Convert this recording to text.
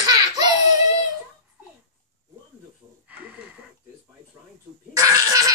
Wonderful. You can practice by trying to pick.